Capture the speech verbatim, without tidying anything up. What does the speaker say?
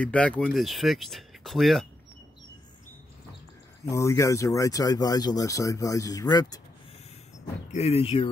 The back window is fixed, clear. All we got is the right side visor, left side visor is ripped. Okay, there's your